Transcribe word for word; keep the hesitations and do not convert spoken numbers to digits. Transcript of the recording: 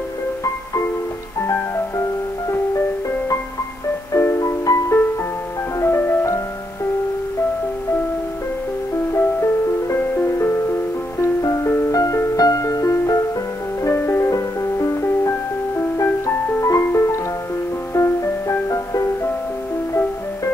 (no speech)